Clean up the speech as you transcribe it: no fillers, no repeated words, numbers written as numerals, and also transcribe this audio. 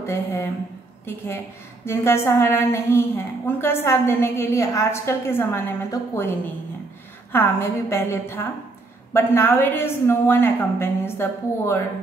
हैं, ठीक है, जिनका सहारा नहीं है, उनका साथ देने के लिए आजकल के ज़माने में तो कोई नहीं है। हाँ, मैं भी पहले था, but nowadays no one accompanies the poor.